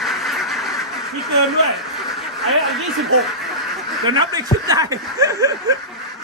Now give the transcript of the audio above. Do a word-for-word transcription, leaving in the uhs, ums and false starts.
มีเกินด้วย ไอ้ยี่สิบหก เดี๋ยวนับในคลิปได้